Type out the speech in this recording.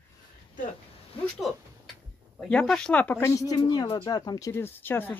Так, ну что? Я пошла, пока не стемнело, да, там через час уже.